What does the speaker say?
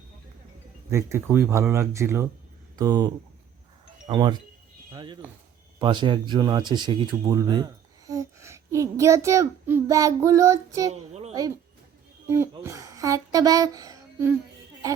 দেখতে খুবই ভালো লাগছিল। তো আমার পাশে একজন আছে, সে কিছু বলবে। যে হচ্ছে ব্যাগগুলো হচ্ছে ওই একটা ব্যাগ।